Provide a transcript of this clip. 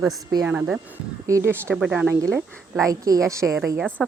റെസിപ്പിയാണത്. Video ഇഷ്ടപ്പെടുകയാണെങ്കിൽ like ചെയ്യുക, share ചെയ്യുക.